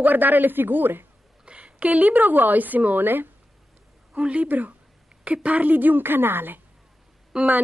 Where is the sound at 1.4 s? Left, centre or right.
Right.